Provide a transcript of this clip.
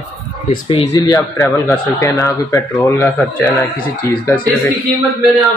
इस पे इजीली आप ट्रैवल कर सकते हैं, ना कोई पेट्रोल का खर्चा है ना किसी चीज़ का। सिर्फ इसकी कीमत मैंने।